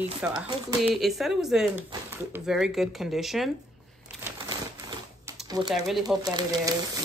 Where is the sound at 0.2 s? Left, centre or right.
Centre.